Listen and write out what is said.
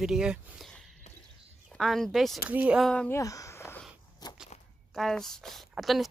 Video. And basically, yeah, guys, I don't know.